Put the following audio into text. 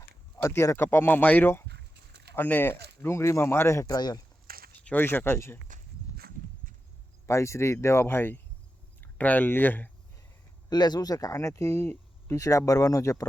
અત્યારે કપામાં માર્યો અને ડુંગળીમાં મારે છે ટ્રાયલ, જોઈ શકાય છે. ભાઈ શ્રી દેવાભાઈ ટ્રાયલ લે છે. એટલે શું છે કે આનેથી પીછડા બરવાનો જે